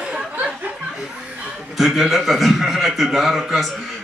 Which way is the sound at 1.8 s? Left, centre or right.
Centre.